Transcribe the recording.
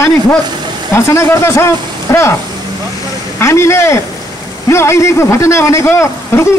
हामी घोर भर्सना गर्दछौँ र हामीले यो अहिलेको घटना भनेको रुकुम।